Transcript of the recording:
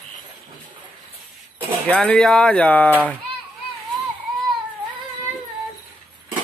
ज्ञानवी आ जा।